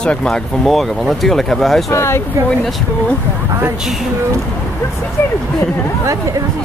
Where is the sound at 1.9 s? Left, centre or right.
Left.